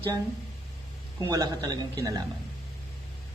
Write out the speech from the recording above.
Dyan kung wala ka talagang kinalaman.